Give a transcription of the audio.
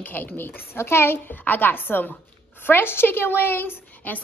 Cake mix, okay? I got some fresh chicken wings and